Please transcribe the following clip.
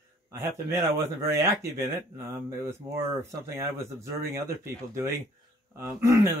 I have to admit I wasn't very active in it. It was more of something I was observing other people doing. It